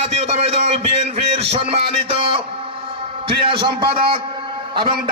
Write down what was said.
জাতীয়তাবাদী দল বিএনপির সম্মানিত ক্রীড়া সম্পাদক এবং।